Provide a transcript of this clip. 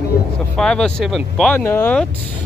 So 507 bonnet.